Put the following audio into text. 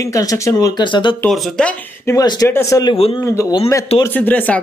Construction workers ಅಂತ ತೋರಿಸುತ್ತೆ. ನಿಮ್ಗೆ ಸ್ಟೇಟಸ್ ಅಲ್ಲಿ ಒಮ್ಮೆ ತೋರಿಸಿದ್ರೆ ಸಾಕು.